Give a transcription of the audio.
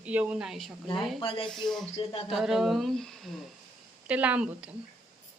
येऊ नाही शकले. झाडपाल्याची औषधा तर ते लांब होते.